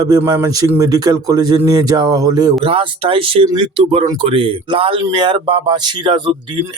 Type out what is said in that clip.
Mymensingh medical কলেজে নিয়ে যাওয়া হলেও রাস্তায় সে মৃত্যুবরণ করে। লাল মিয়ার বাবা সিরাজউদ্দিন।